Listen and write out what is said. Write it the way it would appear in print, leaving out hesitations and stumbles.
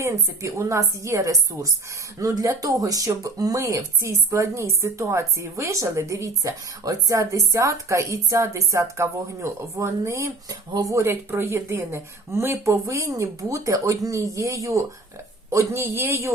Принципі, у нас є ресурс. Ну, для того, щоб ми в цій складній ситуації вижили, дивіться, оця десятка і ця десятка вогню, вони говорять про єдине. Ми повинні бути однією.